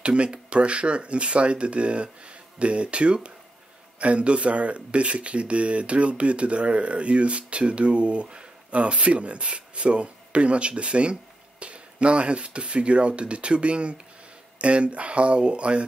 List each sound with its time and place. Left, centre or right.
0.0 s speech: right